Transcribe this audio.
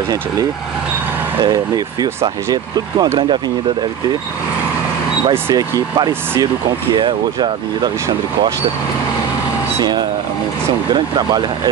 Gente ali, meio fio, sarjeta, tudo que uma grande avenida deve ter, vai ser aqui parecido com o que é hoje a Avenida Alexandre Costa. Sim, é um grande trabalho.